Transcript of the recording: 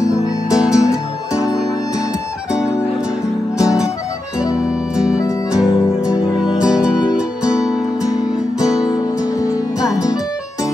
Vai.